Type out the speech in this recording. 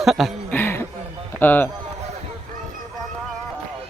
হ্যাঁ।